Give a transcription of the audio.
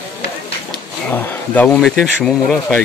Давом метем, шумо моро.